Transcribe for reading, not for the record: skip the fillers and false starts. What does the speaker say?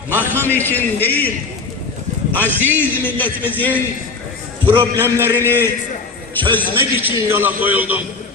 Makam için değil, aziz milletimizin problemlerini çözmek için yola koyuldum.